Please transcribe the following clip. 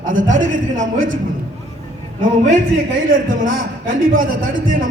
அதை தடுக்கிறதுக்கு நாம் முயற்சி பண்ணணும். நம்ம முயற்சியை கையில் எடுத்தோம்னா கண்டிப்பா அதை தடுத்து நம்ம.